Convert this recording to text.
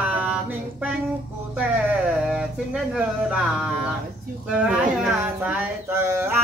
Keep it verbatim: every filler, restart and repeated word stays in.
Mình bánh cụ tè xin đến nơ là ai sai chờ.